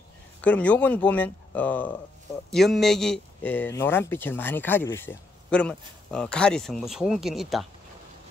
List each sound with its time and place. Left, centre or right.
0.4 s speech: centre